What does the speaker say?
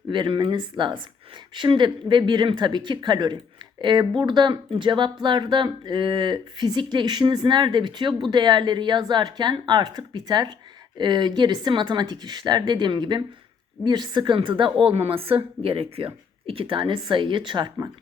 Vermeniz lazım. Şimdi ve birim tabii ki kalori. Burada cevaplarda fizikle işiniz nerede bitiyor? Bu değerleri yazarken artık biter. Gerisi matematik işler. Dediğim gibi bir sıkıntı da olmaması gerekiyor. İki tane sayıyı çarpmak.